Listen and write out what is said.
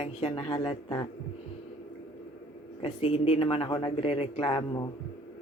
Siya nahalata. Kasi hindi naman ako nagrereklamo.